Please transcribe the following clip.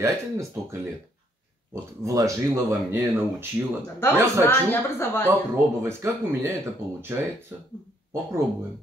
Столько лет. Вот вложила во мне, научила. Да, я знания, хочу образование. Попробовать, как у меня это получается. Попробуем.